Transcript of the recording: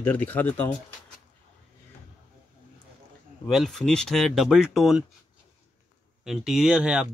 इधर दिखा देता हूँ, वेल फिनिश्ड है, double tone interior है, आप।